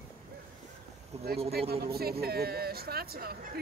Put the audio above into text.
Ik zeg, want op zich staat ze nog.